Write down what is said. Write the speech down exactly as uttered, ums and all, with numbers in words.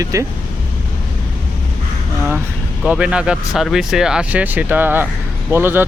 কবে নাগাদ সার্ভিসে আসে সেটা বলা যাচ্ছে।